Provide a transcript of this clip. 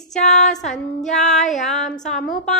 सन्ध्यायां समुपा।